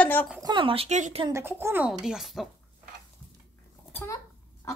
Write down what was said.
내가 코코넛 맛있게 해줄 텐데 코코넛 어디 갔어? 코코넛?